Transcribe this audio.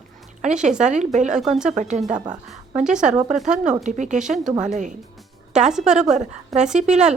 आणि शेजारील bell आयकॉनचं button दाबा, म्हणजे सर्वप्रथम नोटिफिकेशन तुम्हाला येईल. त्याचबरोबर रेसिपीला.